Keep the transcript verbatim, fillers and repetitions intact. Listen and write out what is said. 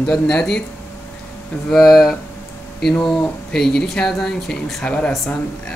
داد ندید و اینو پیگیری کردن که این خبر اصلا.